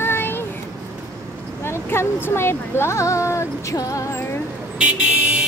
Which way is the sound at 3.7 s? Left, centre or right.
Left.